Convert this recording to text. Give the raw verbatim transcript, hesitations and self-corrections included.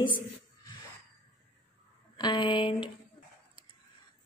And.